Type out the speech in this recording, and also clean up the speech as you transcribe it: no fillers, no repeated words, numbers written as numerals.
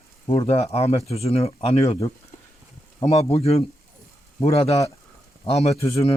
Burada Ahmet Uzun'u anıyorduk. Ama bugün burada Ahmet Uzun'un